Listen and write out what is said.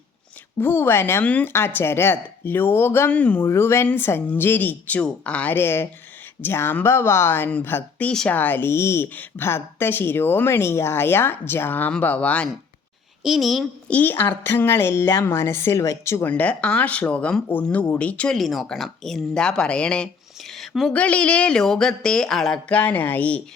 ഭുവനം അചരത്, ലോകം മുഴുവൻ സഞ്ചരിച്ചു. ആര്? ജാംബവാൻ ഭക്തിശാലി, ഭക്തശിരോമണിയായ ജാംബവാൻ. ഇനി ഈ അർത്ഥങ്ങളെല്ലാം മനസ്സിൽ വച്ചുകൊണ്ട് ആ ശ്ലോകം ഒന്നുകൂടി ചൊല്ലി നോക്കണം. എന്താ പറയണേ? മുകളിലെ ലോകത്തെ അളക്കാനായി.